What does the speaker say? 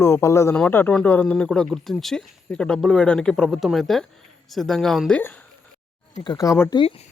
పడలేదన్నమాట. అటువంటి వారందరినీ కూడా గుర్తించి ఇక డబ్బులు వేయడానికి ప్రభుత్వం అయితే సిద్ధంగా ఉంది. ఇక కాబట్టి.